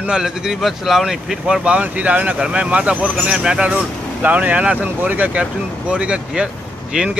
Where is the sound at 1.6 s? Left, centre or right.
Right.